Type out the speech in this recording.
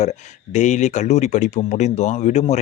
Daily கல்லூரி படிப்பு முடிந்தும் விடுமுறை.